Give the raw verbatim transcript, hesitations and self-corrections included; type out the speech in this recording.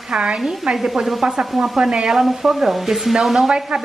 Carne, mas depois eu vou passar por uma panela no fogão, porque senão não vai caber.